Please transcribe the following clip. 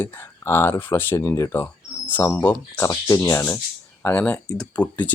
6 flush തന്നെയുണ്ട് കേട്ടോ. സംഭവം കറക്റ്റ് തന്നെയാണ്. അങ്ങനെ ഇത് പൊട്ടിച്ച്.